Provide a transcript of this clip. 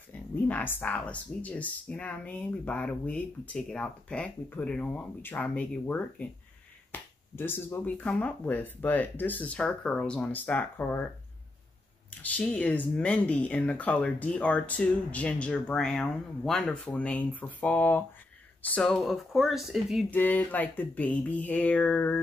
And we not stylists. We just, you know what I mean? We buy the wig, we take it out the pack, we put it on, we try to make it work, and this is what we come up with. But this is her curls on the stock card. She is Mindy in the color DR2 Ginger Brown. Wonderful name for fall. So, of course, if you did like the baby hair